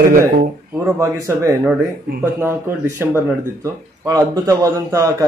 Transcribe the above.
ಪೂರ್ವಭಾವಿ ಸಭೆ ನೋಡಿ 24 ಡಿಸೆಂಬರ್ ನಡೆದಿತ್ತು. ಬಹಳ ಅದ್ಭುತವಾದಂತಹ.